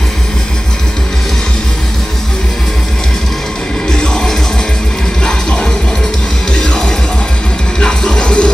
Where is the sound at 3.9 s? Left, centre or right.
Centre.